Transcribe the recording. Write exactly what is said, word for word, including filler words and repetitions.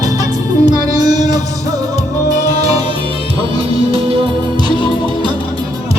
나는 없어도 거기 되어 기도합니다.